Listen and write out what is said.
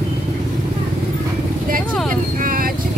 The chicken.